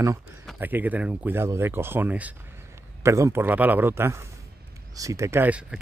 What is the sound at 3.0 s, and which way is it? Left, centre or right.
Speech, right.